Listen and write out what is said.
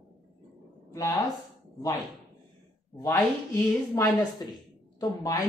Plus y, y is -3, तो।